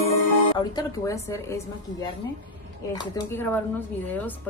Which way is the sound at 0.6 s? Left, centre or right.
Centre.